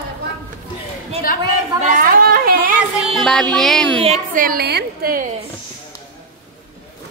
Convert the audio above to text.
Bravo, Henry. Va bien. Excelente.